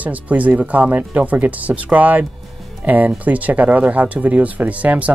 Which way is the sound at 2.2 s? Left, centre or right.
Centre.